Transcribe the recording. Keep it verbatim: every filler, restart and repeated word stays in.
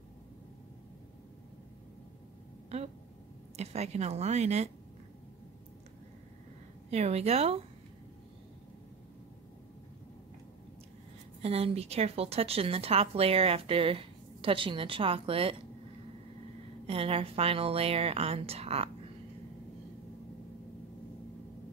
Oh, if I can align it. There we go. And then be careful touching the top layer after touching the chocolate. And our final layer on top.